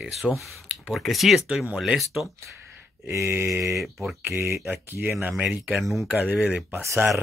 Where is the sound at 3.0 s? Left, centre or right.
Right.